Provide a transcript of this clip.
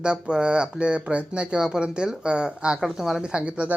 आपले प्रयत्न आहे केव्हापर्यंत येईल. आकडा तुम्हाला मी सांगितलं.